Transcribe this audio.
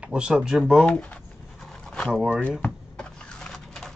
What's up, Jimbo? How are you?